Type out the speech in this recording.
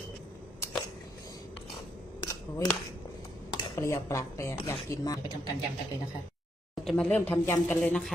โอ้ย เปรี้ยวปากเลยอะอยากกินมากไปทำการยำกันเลยนะคะ จะมาเริ่มทำยำกันเลยนะคะ